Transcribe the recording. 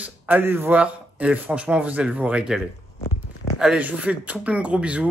Allez le voir et franchement, vous allez vous régaler. Allez, je vous fais tout plein de gros bisous.